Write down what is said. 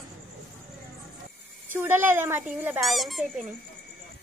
చూడలేదే, మా టీవీలో బ్యాలెన్స్ అయిపోయినాయి.